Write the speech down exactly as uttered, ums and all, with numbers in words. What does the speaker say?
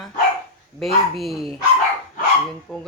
Baby. Ayun po.